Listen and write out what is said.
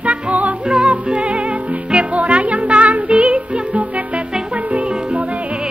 A conocer que por ahí andan diciendo que te tengo en mi poder.